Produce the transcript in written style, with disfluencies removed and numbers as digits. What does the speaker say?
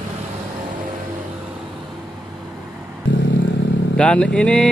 Dan ini